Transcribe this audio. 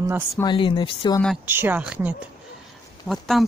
У нас малины, все она чахнет. Вот там.